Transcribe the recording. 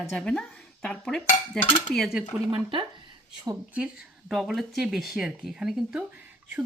যাবে না। তারপরে দেখেন পেঁয়াজের পরিমাণটা সবজির ডবলের চেয়ে বেশি আর কি। এখানে কিন্তু শুধু।